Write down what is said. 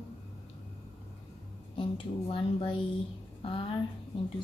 into 1 by r into